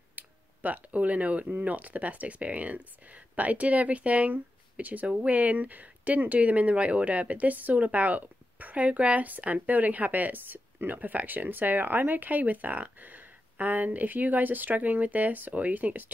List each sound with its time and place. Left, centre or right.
0.1 s finger snapping: right
1.6 s speech: right
5.0 s speech: right